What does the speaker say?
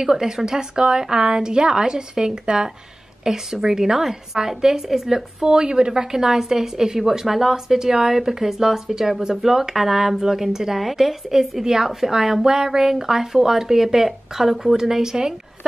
We got this from Tesco, and yeah, I just think that it's really nice. Right, this is look 4. You would have recognised this if you watched my last video, because last video was a vlog and I am vlogging today. This is the outfit I am wearing. I thought I'd be a bit colour coordinating.